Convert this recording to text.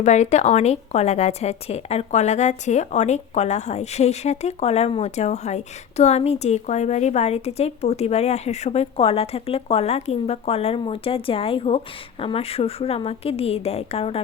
বাড়িতে অনেক কলা গাছ আছে, আর কলা গাছে অনেক কলা হয়, সেই সাথে কলার মোচাও হয়। তো আমি যে কয়বারই বাড়িতে যাই, প্রতিবারই আসার সময় কলা থাকলে কলা কিংবা কলার মোচা যাই হোক আমার শ্বশুর আমাকে দিয়ে দেয়, কারণ।